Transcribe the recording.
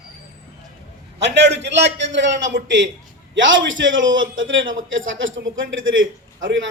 12 ಜಿಲ್ಲಾ ಕೇಂದ್ರಗಳನ್ನ ಮುಟ್ಟಿ ಯಾವ ವಿಷಯಗಳು ಅಂತಂದ್ರೆ ನಮಗೆ ಸಾಕಷ್ಟು ಮುಖಂಡರಿದ್ದೀರಿ, ಅವ್ರಿಗೆ.